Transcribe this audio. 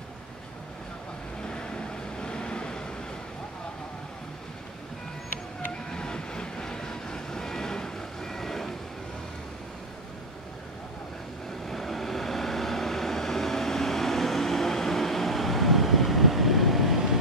(no speech)